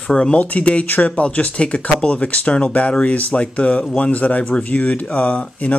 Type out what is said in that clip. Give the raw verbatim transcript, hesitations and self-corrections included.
For a multi-day trip, I'll just take a couple of external batteries like the ones that I've reviewed uh, in